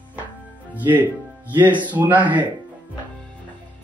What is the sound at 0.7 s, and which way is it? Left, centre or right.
Speech, right.